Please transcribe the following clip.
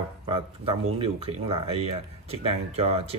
và chúng ta muốn điều khiển lại chức năng cho chiếc.